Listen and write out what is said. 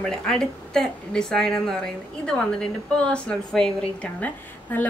നമ്മുടെ അടുത്ത ഡിസൈൻ എന്ന് പറയുന്നത് ഇത് വന്നിട്ട് എന്റെ പേഴ്സണൽ ഫേവറേറ്റ് ആണ്. നല്ല